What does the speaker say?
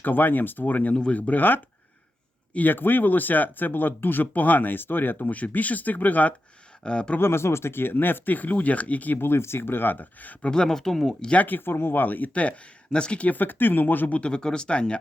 Кованням створення нових бригад. І, як виявилося, це була дуже погана історія, тому що більшість цих бригад, проблема, знову ж таки, не в тих людях, які були в цих бригадах. Проблема в тому, як їх формували, і те, наскільки ефективно може бути використання.